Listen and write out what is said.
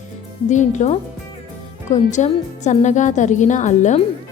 దీంట్లో కొంచెం సన్నగా తరిగిన అల్లం.